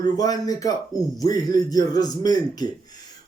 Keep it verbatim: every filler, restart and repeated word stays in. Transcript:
Вболівальника у вигляді розминки.